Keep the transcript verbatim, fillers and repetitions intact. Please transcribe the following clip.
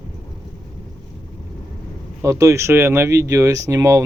Отой, що я на відео знімав.